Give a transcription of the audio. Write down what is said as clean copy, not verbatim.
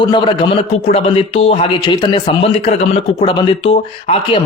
ಊರಿನವರ ಗಮನಕ್ಕೂ ಕೂಡ ಬಂದಿತ್ತು, ಹಾಗೆ ಚೈತನ್ಯ ಸಂಬಂಧಿಕರ ಗಮನಕ್ಕೂ ಕೂಡ ಬಂದಿತ್ತು. ಆಕೆಯ